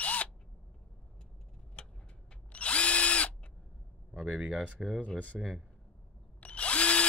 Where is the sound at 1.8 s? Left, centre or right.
Left.